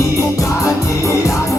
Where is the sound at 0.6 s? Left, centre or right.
Left.